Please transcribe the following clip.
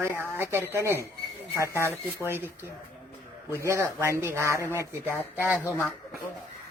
ആ ചെറുക്കന് പട്ടാളത്തിൽ പോയിരിക്കുക. പുതിയ വണ്ടി കാറ് മേടിച്ചിട്ട് അറ്റാസുമ.